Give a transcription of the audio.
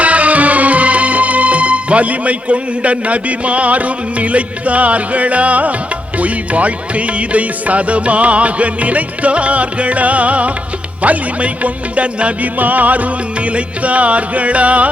வலிமை கொண்ட நபிமாரும் நிலைத்தார்களா? பொய் வாழ்க்கை இதை சதமாக நினைத்தார்களா? வலிமை கொண்ட நபிமாரும் நிலைத்தார்களா?